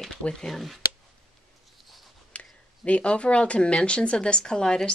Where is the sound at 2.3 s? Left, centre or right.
Left.